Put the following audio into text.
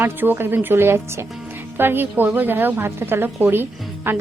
আমার চোখ একদম জ্বলে যাচ্ছে। তো আর কি করবো, যাই হোক ভাতটা চলো করি। আর।